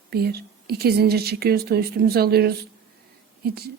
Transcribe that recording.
1, 2 zincir çekiyoruz. Tığ üstümüzü alıyoruz. Hiç.